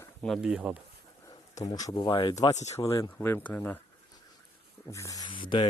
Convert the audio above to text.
Набігла б. Тому що буває і 20 хвилин вимкнена в день.